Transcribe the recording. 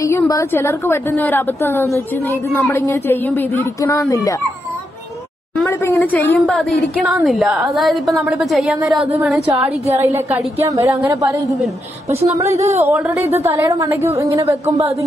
ചെയ്യുമ്പോൾ ചിലർക്ക് പറ്റുന്ന ഒരു അബദ്ധം എന്താണെന്ന് വെച്ചാൽ ഇത് നമ്മളിങ്ങനെ ചെയ്യുമ്പോൾ ഇത് ഇരിക്കണമെന്നില്ല. നമ്മളിപ്പോ ഇങ്ങനെ ചെയ്യുമ്പോ അത് ഇരിക്കണമെന്നില്ല. അതായത് ഇപ്പൊ നമ്മളിപ്പോ ചെയ്യാൻ നേരം അത് വേണേൽ ചാടി കയറിയില്ല, കടിക്കാൻ വരും, അങ്ങനെ പല ഇത് വരും. പക്ഷെ നമ്മളിത് ഓൾറെഡി ഇത് തലയുടെ മണ്ടയ്ക്ക് ഇങ്ങനെ വെക്കുമ്പോ അത്.